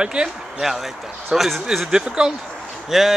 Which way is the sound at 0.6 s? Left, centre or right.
Centre.